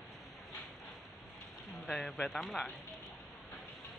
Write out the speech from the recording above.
Về tắm lại.